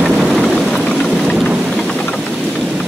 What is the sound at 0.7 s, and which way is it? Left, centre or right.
Rain, centre.